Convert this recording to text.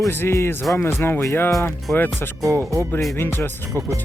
Друзі, з вами знову я, поет Сашко Обрій, він же Сашко.